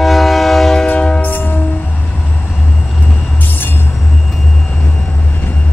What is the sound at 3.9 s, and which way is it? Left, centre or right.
Train, centre.